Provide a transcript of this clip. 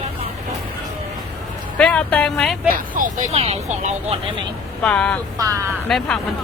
เป้เอาแตงไหมเป้ ของไปหมายของเราก่อนได้ไหม ปลา คือปลา แม่ผักมัน